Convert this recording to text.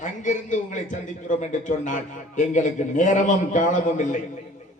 அங்கிருந்து உங்களை சந்திக்கிறோம் என்று சொன்னால் எங்களுக்கு நேரமும் காலமும் இல்லை.